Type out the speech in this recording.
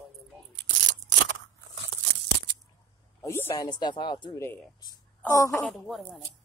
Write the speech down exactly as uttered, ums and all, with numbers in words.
Oh, you finding stuff all through there. Oh, I Uh-huh. got the water running.